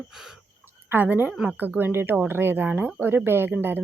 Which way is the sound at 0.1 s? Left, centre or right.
Centre.